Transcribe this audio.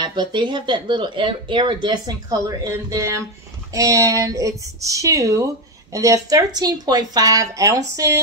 But they have that little iridescent color in them, and it's two, and they're 13.5 ounces.